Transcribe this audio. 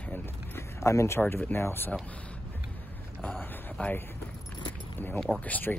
And I'm in charge of it now, so I, you know, orchestrate.